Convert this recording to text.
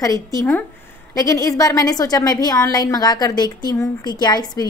ख़रीदती हूँ। लेकिन इस बार मैंने सोचा मैं भी ऑनलाइन मंगा कर देखती हूँ कि क्या एक्सपीरियंस।